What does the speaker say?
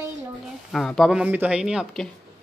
हाँ, papa mummy तो है ही नहीं आपके।